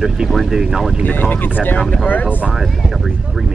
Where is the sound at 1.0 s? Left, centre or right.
Left.